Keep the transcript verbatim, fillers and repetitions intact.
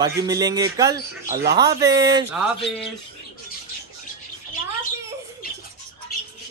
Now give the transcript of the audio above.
बाकी मिलेंगे कल। अल्लाह हाफिज। हाफिज।